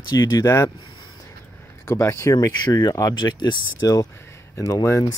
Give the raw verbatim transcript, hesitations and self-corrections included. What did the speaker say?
After you do that, go back here, make sure your object is still in the lens.